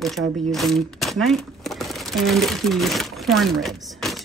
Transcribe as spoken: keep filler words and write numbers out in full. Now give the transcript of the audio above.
which I'll be using tonight, and these corn ribs.